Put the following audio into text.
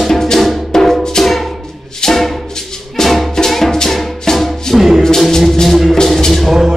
Bili, bili.